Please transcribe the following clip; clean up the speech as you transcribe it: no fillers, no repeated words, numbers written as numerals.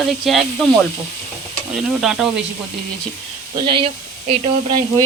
দেখছি একদম অল্প, ওই জন্য ডাঁটাও বেশি করে দিয়ে দিয়েছি। তো যাই হোক, এইটাও প্রায় হয়ে।